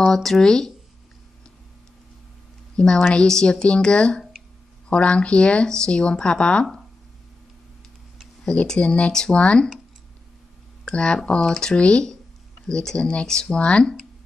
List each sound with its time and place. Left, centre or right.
0.0 s speech: centre
2.7 s speech: centre
8.5 s speech: centre
10.9 s speech: centre